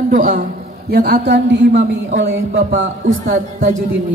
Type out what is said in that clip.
Doa yang akan diimami oleh Bapak Ustadz Tajudin.